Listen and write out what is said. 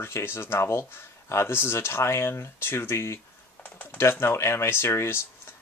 Cases novel. This is a tie-in to the Death Note anime series.